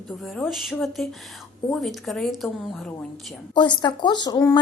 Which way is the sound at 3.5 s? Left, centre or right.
Centre.